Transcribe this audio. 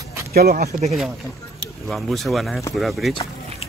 চলো আসো, দেখে যাও এখন। बाम्बू से बना है पूरा ब्रिज।